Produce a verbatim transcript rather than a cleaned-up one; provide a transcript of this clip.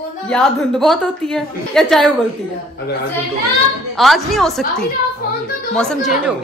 या धुंध बहुत होती है या चाय उबलती है। अगर आज आज नहीं हो सकती, मौसम चेंज हो गया।